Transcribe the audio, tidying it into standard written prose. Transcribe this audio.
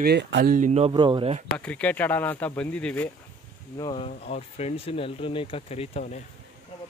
ಅಲ್ಲಿ ಇನ್ನೊಬ್ರು ಅವರೇ. ಕ್ರಿಕೆಟ್ ಆಡೋಣ ಅಂತ ಬಂದಿದ್ದೀವಿ. ಇನ್ನು ಅವ್ರ ಫ್ರೆಂಡ್ಸನ್ನ ಎಲ್ರನ್ನೂ ಈಗ ಕರೀತವನೆ.